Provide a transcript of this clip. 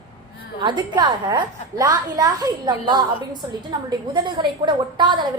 அதுக்காக லா இலாஹ இல்லல்லாஹ் அப்படின்னு சொல்லிட்டு நம்மளுடைய உதடுகளை கூட ஒட்டாத அளவிற்கு.